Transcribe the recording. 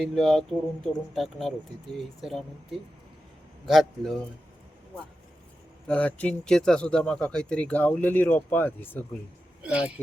तोडून तोडून टाकणार होते, ते हिसर आणून ते घातलं. वा. तर चिंचेचा सुद्धा माका काहीतरी गावलेली रोपा ही सगळी.